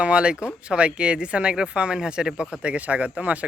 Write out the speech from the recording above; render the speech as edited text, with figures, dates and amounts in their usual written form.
আসসালামু আলাইকুম সবাইকে জিসান agro farm and হ্যাচারির পক্ষ থেকে স্বাগতম। আশা